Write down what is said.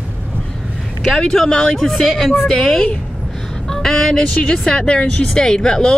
Gabby told Molly to sit and stay, and she just sat there and she stayed. But Lola